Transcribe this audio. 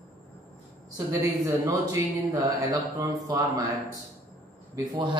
So there is no change in the electron format before.